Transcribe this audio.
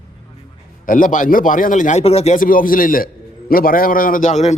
അല്ല, നിങ്ങൾ പറയാന്നല്ല, ഞാൻ ഇപ്പോൾ ഇവിടെ KSEB ഓഫീസിലില്ലേ? നിങ്ങൾ പറയാൻ അവിടെ.